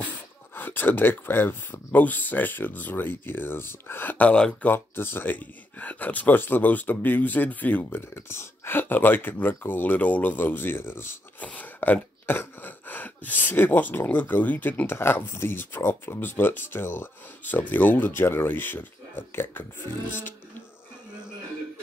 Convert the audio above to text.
To Nick Webb most sessions for 8 years, and I've got to say, that's most the most amusing few minutes that I can recall in all of those years. And it wasn't long ago he didn't have these problems, but still, some of the older generation get confused.